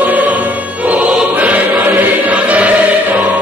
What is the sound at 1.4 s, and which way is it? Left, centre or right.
Choir, right.